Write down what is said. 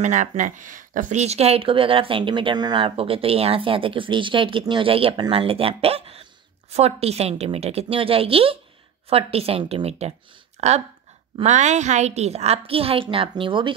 में नापना है। तो फ्रिज की हाइट को भी अगर आप सेंटीमीटर में नापोगे तो ये यहाँ से यहाँ तक कि फ्रिज की हाइट कितनी हो जाएगी, अपन मान लेते हैं यहाँ पे 40 सेंटीमीटर। कितनी हो जाएगी? 40 सेंटीमीटर। अब my height is, आपकी हाइट नापनी, वो भी।